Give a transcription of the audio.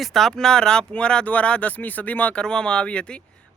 સ્થાપના રા પુંવારા દ્વારા 10મી સદીમાં કરવામાં આવી હતી.